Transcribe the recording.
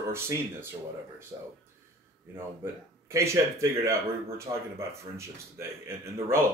Or seen this or whatever. So, you know, but in case you hadn't figured out, we're talking about friendships today and the relevance.